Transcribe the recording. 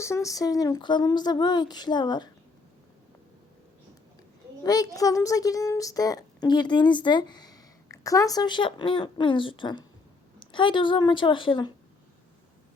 Sevinirim. Klanımızda böyle kişiler var. Ve klanımıza girdiğinizde klan savaşı yapmayı unutmayınız lütfen. Haydi o zaman maça başlayalım.